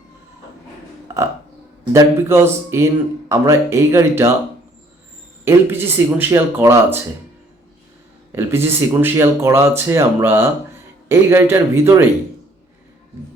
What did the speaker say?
That because in আমরা এই গাড়িটা এলপিজি সিকুয়েন্সিয়াল করা আছে, এলপিজি সিকুয়েন্সিয়াল করা আছে। আমরা এই গাড়িটার ভিতরেই।